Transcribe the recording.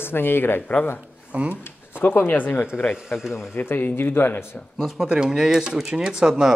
На ней играть, правда? Сколько у меня займет играть, как ты думаешь? Это индивидуально все. Ну смотри, у меня есть ученица одна.